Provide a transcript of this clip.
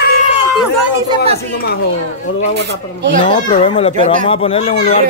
No, probémoslo, pero vamos a ponerle en un lugar.